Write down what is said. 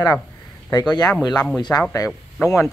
Đâu thì có giá 15 16 triệu đúng không anh?